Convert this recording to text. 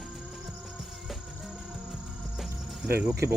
네, 이렇게.